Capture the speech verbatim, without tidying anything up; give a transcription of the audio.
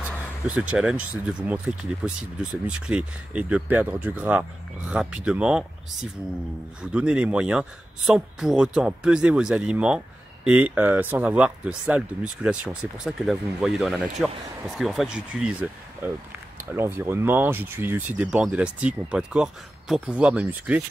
De ce challenge, c'est de vous montrer qu'il est possible de se muscler et de perdre du gras rapidement si vous vous donnez les moyens, sans pour autant peser vos aliments et euh, sans avoir de salle de musculation. C'est pour ça que là vous me voyez dans la nature, parce que en fait j'utilise euh, l'environnement, j'utilise aussi des bandes élastiques, mon poids de corps pour pouvoir me muscler.